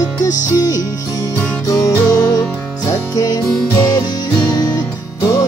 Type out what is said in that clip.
美しい人を叫んでる。